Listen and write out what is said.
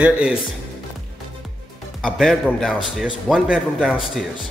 There is a bedroom downstairs, one bedroom downstairs.